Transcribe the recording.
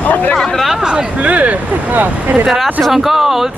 Þetta er ekki Radisson Blu. Þetta er Radisson Gold.